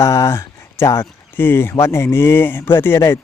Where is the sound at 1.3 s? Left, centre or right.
Left.